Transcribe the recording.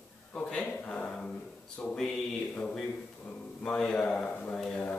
Okay. So my